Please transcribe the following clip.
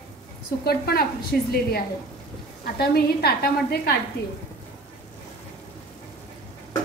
सुकट पण आपली शिजलेली आहे. आता मी ही ताटामध्ये काढते.